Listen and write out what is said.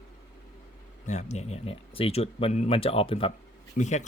นะครับเนี่ยสี่จุดมันจะออกเป็นแบบมีแค่